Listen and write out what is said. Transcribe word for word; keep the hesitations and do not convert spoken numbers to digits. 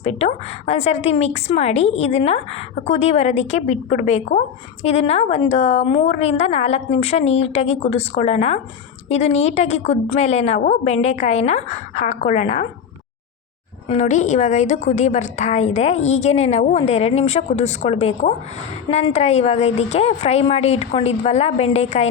ಬಿಟ್ಟು ಒಂದು ಸರ್ತಿ ಮಿಕ್ಸ್ ಮಾಡಿ ಇದನ್ನು ಕುದಿ ಬರೋದಕ್ಕೆ ಬಿಟ್ಬಿಡಬೇಕು. ಇದನ್ನು ಒಂದು ಮೂರರಿಂದ ನಾಲ್ಕು ನಿಮಿಷ ನೀಟಾಗಿ ಕುದಿಸ್ಕೊಳ್ಳೋಣ. ಇದು ನೀಟಾಗಿ ಕುದ್ಮೇಲೆ ನಾವು ಬೆಂಡೆಕಾಯಿನ ಹಾಕ್ಕೊಳ್ಳೋಣ. ನೋಡಿ, ಇವಾಗ ಇದು ಕುದಿ ಬರ್ತಾ ಇದೆ. ಹೀಗೇ ನಾವು ಒಂದು ಎರಡು ನಿಮಿಷ ಕುದಿಸ್ಕೊಳ್ಬೇಕು. ನಂತರ ಇವಾಗ ಇದಕ್ಕೆ ಫ್ರೈ ಮಾಡಿ ಇಟ್ಕೊಂಡಿದ್ವಲ್ಲ ಬೆಂಡೆಕಾಯಿ.